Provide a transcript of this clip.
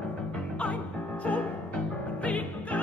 Ein Hungriger.